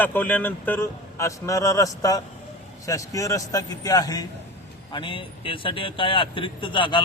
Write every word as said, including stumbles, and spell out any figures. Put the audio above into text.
दाखवल्यानंतर असणारा रस्ता, शासकीय रस्ता किती आहे आणि त्यासाठी काय अतिरिक्त जागा.